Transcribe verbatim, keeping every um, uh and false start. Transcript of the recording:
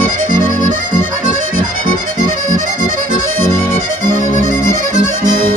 (no speech)